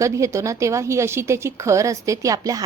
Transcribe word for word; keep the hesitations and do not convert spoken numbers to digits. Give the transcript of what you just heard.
घेतो ना तेव्हा ही अशी त्याची खर असते, ती आपल्या.